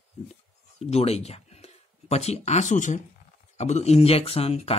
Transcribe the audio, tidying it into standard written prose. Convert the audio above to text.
જોડાઈ ગયા. પછી આ શું છે? આ બધું ઇન્જેક્શન.